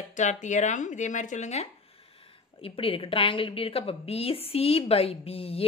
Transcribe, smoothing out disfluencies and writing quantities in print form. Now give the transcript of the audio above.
Sector theorem இதே மாதிரி சொல்லுங்க. இப்படி இருக்கு ட்ரையாங்கிள், இப்படி இருக்கு. அப்போ BC by BA.